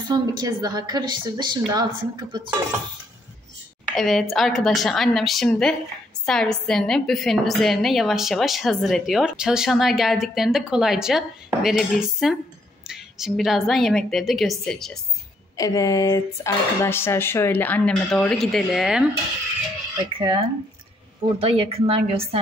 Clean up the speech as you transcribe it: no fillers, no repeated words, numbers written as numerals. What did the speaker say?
Son bir kez daha karıştırdı. Şimdi altını kapatıyoruz. Evet arkadaşlar, annem şimdi servislerini büfenin üzerine yavaş yavaş hazır ediyor. Çalışanlar geldiklerinde kolayca verebilsin. Şimdi birazdan yemekleri de göstereceğiz. Evet arkadaşlar, şöyle anneme doğru gidelim. Bakın burada yakından göster.